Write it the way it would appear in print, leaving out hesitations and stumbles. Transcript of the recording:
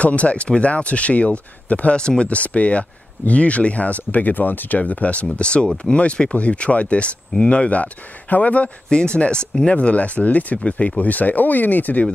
Context, without a shield, the person with the spear usually has a big advantage over the person with the sword. Most people who've tried this know that. However, the internet's nevertheless littered with people who say all you need to do with